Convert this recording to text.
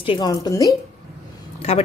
టేస్టీగా ఉంటుంది. కాబట్టి.